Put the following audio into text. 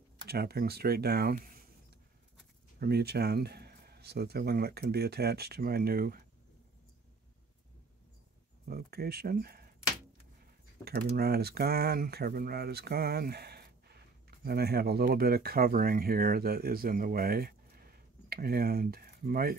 Chopping straight down from each end so that the winglet can be attached to my new location. Carbon rod is gone, carbon rod is gone. Then I have a little bit of covering here that is in the way and might